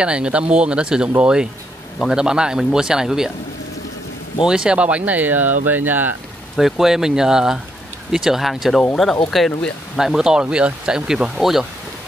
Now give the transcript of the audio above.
Xe này người ta mua, người ta sử dụng rồi và người ta bán lại, mình mua xe này quý vị ạ. Mua cái xe ba bánh này về nhà, về quê mình đi chở hàng chở đồ cũng rất là ok đúng không quý vị ạ. Lại mưa to rồi quý vị ơi, chạy không kịp rồi. Ôi rồi.